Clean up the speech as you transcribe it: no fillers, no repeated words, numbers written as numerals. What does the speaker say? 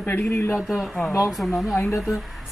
Pedigree ഇല്ലാത്ത dogs ഉണ്ടായിരുന്നു. അതിന്റെ അകത്ത്.